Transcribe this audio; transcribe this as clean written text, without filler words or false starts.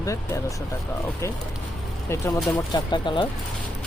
1300 টাকা। ওকে, এটার মধ্যে মোট চারটা কালার।